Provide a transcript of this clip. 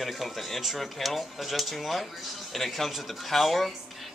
Going to come with an instrument panel adjusting light, and it comes with the power.